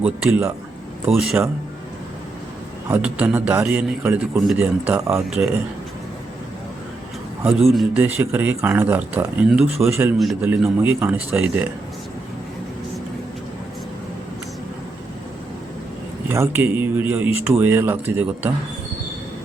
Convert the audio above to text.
ಗೊತ್ತಿಲ್ಲ, ಬಹುಶಃ ಅದು ತನ್ನ ದಾರಿಯನ್ನೇ ಕಳೆದುಕೊಂಡಿದೆ ಅಂತ. ಆದರೆ ಅದು ನಿರ್ದೇಶಕರಿಗೆ ಕಾಣದ ಅರ್ಥ ಎಂದು ಸೋಷಿಯಲ್ ಮೀಡಿಯಾದಲ್ಲಿ ನಮಗೆ ಕಾಣಿಸ್ತಾ ಇದೆ. ಯಾಕೆ ಈ ವಿಡಿಯೋ ಇಷ್ಟು ವೈರಲ್ ಆಗ್ತಿದೆ ಗೊತ್ತಾ?